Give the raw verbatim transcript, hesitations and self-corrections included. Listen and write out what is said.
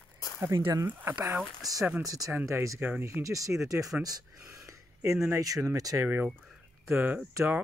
Have been done about seven to ten days ago, and you can just see the difference in the nature of the material. The dark